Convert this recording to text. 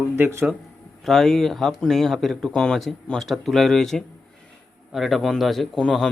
দেখছো প্রায় হাফ নেই, হাফের একটু কম আছে, মাস্টার তুলায় রয়েছে আর এটা বন্ধ আছে, কোনো।